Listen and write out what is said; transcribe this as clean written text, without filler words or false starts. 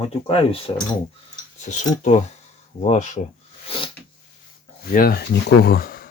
Матюкаюся, ну, це суто ваше. Я нікого.